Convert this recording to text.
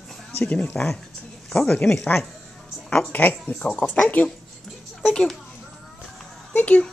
She give me five. Coco, give me five. Okay, Coco. Thank you. Thank you. Thank you.